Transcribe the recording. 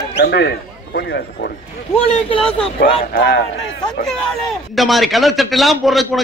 தம்பி cooling glass போடுங்க. இந்த மாதிரி கலர் சட்டை எல்லாம் போடுறதுக்கு.